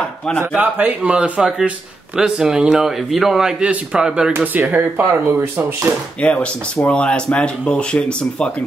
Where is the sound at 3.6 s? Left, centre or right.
Right.